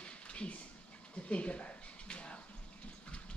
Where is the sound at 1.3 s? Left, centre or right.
Left.